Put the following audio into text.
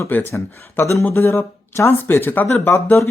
পেয়েছেন, তাদের মধ্যে যারা চান্স পেয়েছে তাদের বাদ দেওয়ার।